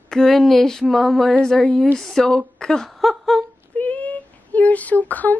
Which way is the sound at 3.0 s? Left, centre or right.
Centre.